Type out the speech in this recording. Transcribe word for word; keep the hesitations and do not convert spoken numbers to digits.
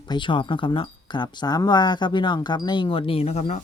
ไปชอบเนาะครับเนาะครับสามวาครับพี่น้องครับในงวดนี้นะครับเนาะ